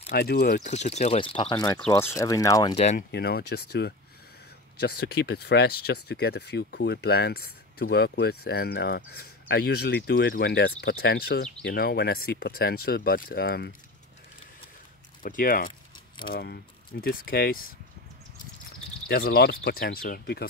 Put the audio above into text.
I do a Trichocereus pachanoi cross every now and then, you know, just to keep it fresh, just to get a few cool plants to work with. And I usually do it when there's potential, you know, when I see potential. But yeah, in this case, there's a lot of potential because